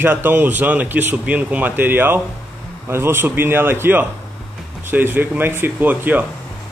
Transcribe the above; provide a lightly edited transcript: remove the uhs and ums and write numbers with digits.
Já estão usando aqui, subindo com material, mas vou subir nela aqui, ó. Pra vocês verem como é que ficou aqui, ó.